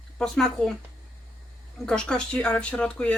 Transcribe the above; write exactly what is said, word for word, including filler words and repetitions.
Po smaku gorzkości, ale w środku jest.